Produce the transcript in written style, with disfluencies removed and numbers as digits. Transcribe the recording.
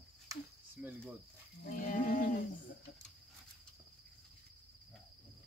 Smell good. Yes.